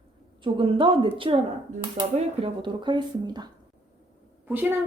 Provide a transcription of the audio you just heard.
조금 더 내추럴한 눈썹을 그려보도록 하겠습니다. 보시는